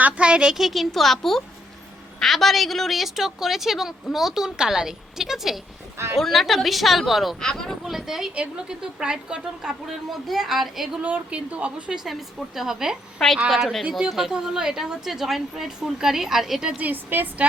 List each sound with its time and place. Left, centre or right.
0.0 s a sound: right
0.5 s a woman's voice: centre
6.1 s a woman's voice: centre
10.1 s speech: centre
11.0 s a woman's voice: right
12.5 s a woman's voice: centre
13.1 s a woman's voice: centre
16.8 s a woman's voice: right